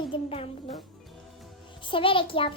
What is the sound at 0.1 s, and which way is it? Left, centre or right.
Music, left.